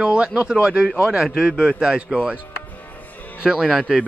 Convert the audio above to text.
All that. Not that I don't do birthdays, guys. Certainly don't do